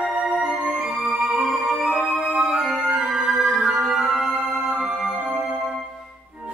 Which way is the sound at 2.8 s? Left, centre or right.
Right.